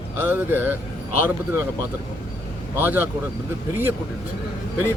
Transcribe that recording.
அதாவது ஆரம்பத்தில் நாங்கள் பார்த்துருக்கோம், பாஜக வந்து பெரிய கூட்டணி, பெரிய.